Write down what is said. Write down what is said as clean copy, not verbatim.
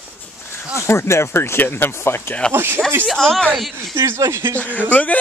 We're never getting the fuck out. Yes, we are. Look at.